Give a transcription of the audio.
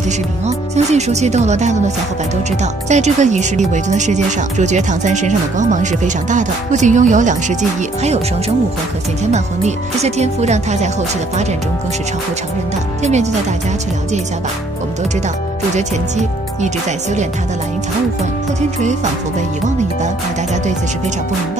期视频哦。相信熟悉斗罗大陆的小伙伴都知道，在这个以实力为尊的世界上，主角唐三身上的光芒是非常大的，不仅拥有两世记忆，还有双生武魂和先天蛮魂力，这些天赋让他在后期的发展中更是超乎常人的。下面就带大家去了解一下吧。我们都知道，主角前期一直在修炼他的蓝银草武魂，昊天锤仿佛被遗忘了一般，而大家对此是非常不明白。